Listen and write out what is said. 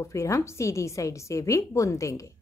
फिर हम सीधी साइड से भी बुन देंगे।